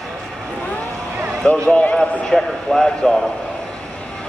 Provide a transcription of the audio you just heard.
Those all have the checkered flags on them.